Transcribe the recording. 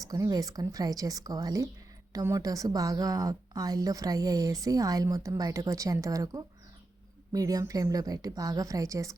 వేసుకొని ఫ్రై చేసుకోవాలి. టొమాటోస్ బాగా ఆయిల్లో ఫ్రై అయ్యేసి ఆయిల్ మొత్తం బయటకు వచ్చేంత వరకు మీడియం ఫ్లేమ్లో పెట్టి బాగా ఫ్రై చేసుకోవాలి.